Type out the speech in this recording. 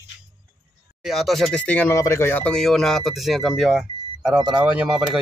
Ato sa testingan, mga parekoy, atong iyon na ato testingan kambyo ha. Araw tanawan niyo, mga parekoy.